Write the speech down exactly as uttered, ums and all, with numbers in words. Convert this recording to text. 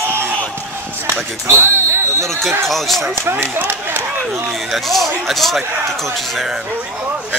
For me, like, like a good, a little good college town for me. Really, I just, I just like the coaches there and.